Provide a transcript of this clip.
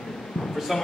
For someone.